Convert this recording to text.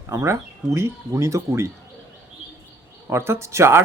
আমরা 20 গুণিত 20, অর্থাৎ 4।